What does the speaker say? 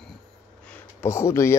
Походу я.